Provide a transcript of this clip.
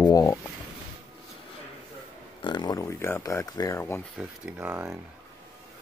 Walt. And what do we got back there? 159.